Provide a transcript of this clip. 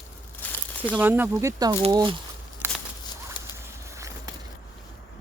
제가 만나보겠다고.